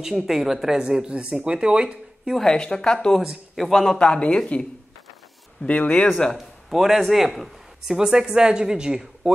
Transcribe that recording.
Inteiro é 358 e o resto é 14. Eu vou anotar bem aqui. Beleza? Por exemplo, se você quiser dividir